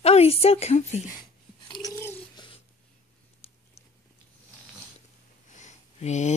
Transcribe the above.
Oh, he's so comfy.